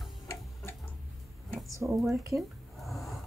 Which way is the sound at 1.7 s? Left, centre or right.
Centre.